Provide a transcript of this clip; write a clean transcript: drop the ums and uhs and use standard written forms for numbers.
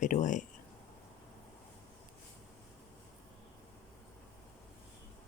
ไปด้วย